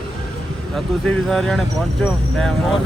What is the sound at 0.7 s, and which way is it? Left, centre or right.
Speech, centre.